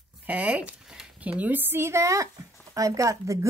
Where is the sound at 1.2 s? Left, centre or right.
Right.